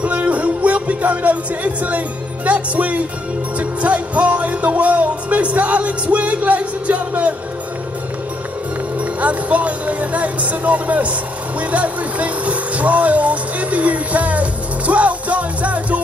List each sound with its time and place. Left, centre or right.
0.0 s music: right
9.2 s music: right
11.7 s speech: right